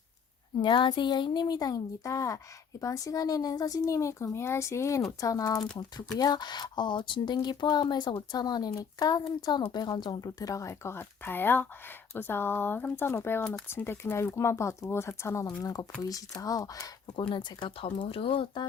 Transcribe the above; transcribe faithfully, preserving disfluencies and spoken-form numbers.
안녕하세요, 흰님이당입니다. 이번 시간에는 서진님이 구매하신 오천 원 봉투고요. 어, 준등기 포함해서 오천 원이니까 삼천오백 원 정도 들어갈 것 같아요. 우선 삼천오백 원어치인데 그냥 요거만 봐도 사천 원 넘는 거 보이시죠? 요거는 제가 덤으로 따로